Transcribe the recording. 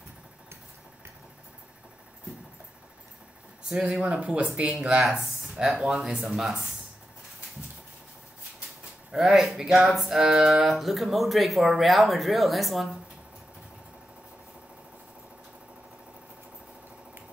Seriously want to pull a stained glass. That one is a must. Alright, we got Luka Modric for Real Madrid. Nice one.